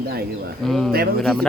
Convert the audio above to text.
ได้ดีกว่าแต่ เวลามัน